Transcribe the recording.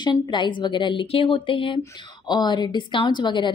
Price वगैरह लिखे होते हैं और डिस्काउंट्स वगैरह।